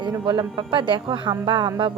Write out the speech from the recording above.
এই জন্য বললাম, পাপা দেখো হাম্বা হাম্বা।